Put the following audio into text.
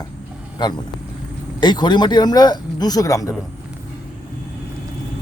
কাটবো না। এই খড়ি মাটি আমরা 200 গ্রাম দেবেন।